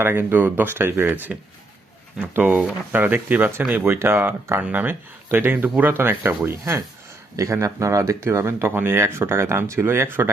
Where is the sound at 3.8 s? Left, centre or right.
Right.